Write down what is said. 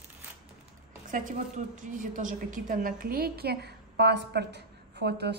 Кстати, вот тут, видите, тоже какие-то наклейки, паспорт, фото.